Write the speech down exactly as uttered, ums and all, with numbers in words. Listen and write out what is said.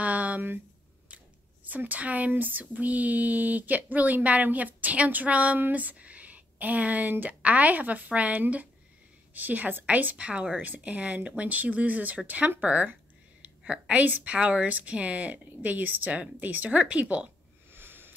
Um, sometimes we get really mad and we have tantrums. And I have a friend, she has ice powers, and when she loses her temper, her ice powers can, they used to, they used to hurt people.